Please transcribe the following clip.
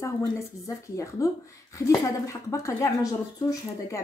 هو الناس بزاف كياخذوه. خديت هذا بالحق باقا كاع ما جربتوش هذا كاع.